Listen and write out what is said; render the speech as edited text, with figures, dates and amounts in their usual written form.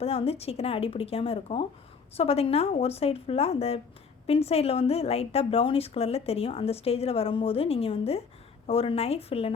அப்போ தான் வந்து சீக்கிரம் அடி பிடிக்காமல் இருக்கும். ஸோ பார்த்திங்கன்னா ஒரு சைடு ஃபுல்லாக அந்த பின் சைடில் வந்து லைட்டாக ப்ரௌனிஷ் கலரில் தெரியும். அந்த ஸ்டேஜில் வரும்போது நீங்கள் வந்து ஒரு நைஃப் இல்லைன்னா